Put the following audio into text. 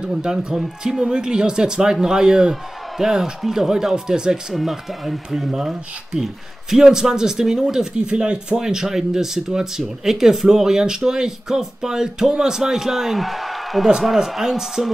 Und dann kommt Timo Möglich aus der zweiten Reihe. Der spielte heute auf der 6 und machte ein prima Spiel. 24. Minute, die vielleicht vorentscheidende Situation. Ecke Florian Storch, Kopfball Thomas Weichlein. Und das war das 1:0.